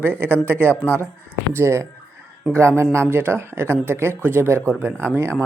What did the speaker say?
এখান থেকে আপনার যে গ্রামের নাম যেটা এখান থেকে খুঁজে বের করবেন। আমি আমার।